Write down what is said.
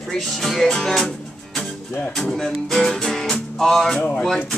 Appreciate them. Yeah, cool. Remember they are what